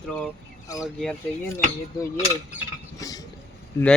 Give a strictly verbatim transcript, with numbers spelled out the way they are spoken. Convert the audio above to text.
મિત્રો, હવે ઘેર જઈએ ને એ ધોઈએ.